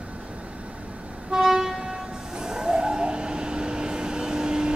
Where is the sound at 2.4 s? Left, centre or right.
Right.